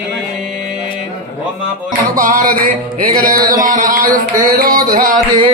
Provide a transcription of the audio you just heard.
అనుపహారతి ఏకదేవమాన ఆయుస్తేజో దధాతి.